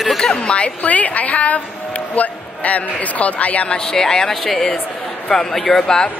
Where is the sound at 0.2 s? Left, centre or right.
Left.